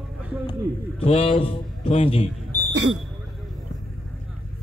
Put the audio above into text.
12-20.